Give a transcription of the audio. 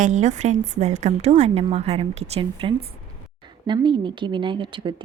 Hello friends, welcome to Annam Aharam kitchen. Friends, நம்ம இன்றைக்கி விநாயகர் சதுர்த்தி.